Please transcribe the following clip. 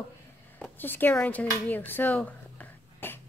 Just get right into the review. So,